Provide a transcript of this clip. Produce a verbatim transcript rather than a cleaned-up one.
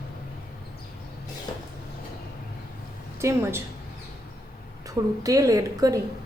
તેમજ થોડું તેલ એડ કરી.